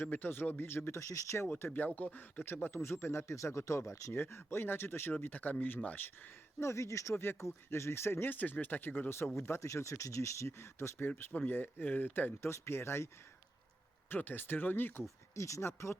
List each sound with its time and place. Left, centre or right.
0.0 s speech: left
1.5 s speech: left
4.1 s speech: left
6.6 s speech: left
12.5 s speech: left
14.1 s speech: left
15.4 s speech: left